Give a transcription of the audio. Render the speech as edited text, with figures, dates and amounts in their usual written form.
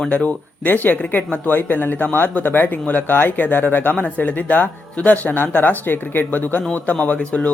ದೇಶೀಯ ಕ್ರಿಕೆಟ್ ಮತ್ತು ಐಪಿಎಲ್ನಲ್ಲಿ ತಮ್ಮ ಅದ್ಭುತ ಬ್ಯಾಟಿಂಗ್ ಮೂಲಕ ಆಯ್ಕೆದಾರರ ಗಮನ ಸೆಳೆದಿದ್ದ ಸುದರ್ಶನ್ ಅಂತಾರಾಷ್ಟ್ರೀಯ ಕ್ರಿಕೆಟ್ ಬದುಕನ್ನು ಉತ್ತಮವಾಗಿ.